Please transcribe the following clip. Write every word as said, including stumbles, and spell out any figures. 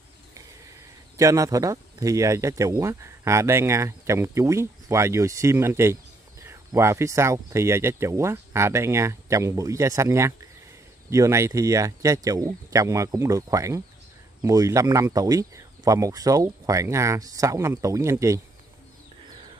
Trên thửa đất thì gia chủ à, đang trồng chuối và dừa sim anh chị. Và phía sau thì gia chủ à, đang trồng bưởi da xanh nha. Dừa này thì gia chủ trồng cũng được khoảng mười lăm năm tuổi và một số khoảng sáu năm tuổi nha anh chị.